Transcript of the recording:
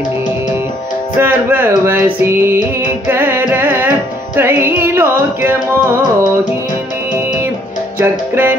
சர்வவசீகர த்ரைலோக்ய மோகினி சக்கர.